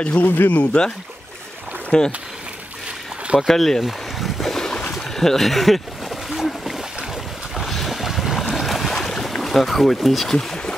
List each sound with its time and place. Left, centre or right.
0.0 s speech: left
1.9 s speech: centre
3.3 s speech: centre
3.8 s boat: centre
4.9 s a sound: centre
7.5 s boat: centre
10.3 s speech: centre